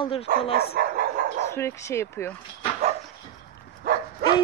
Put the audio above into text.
Kaldır kalas. Sürekli şey yapıyor.